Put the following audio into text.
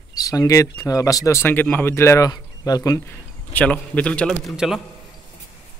ସଙ୍ଗୀତ ବାସୁଦେବ ସଙ୍ଗୀତ ମହାବିଦ୍ୟାଳୟର ବାଲକୁନି। ଚାଲ ଭିତରକୁ ଚାଲ, ଭିତରକୁ ଚାଲ।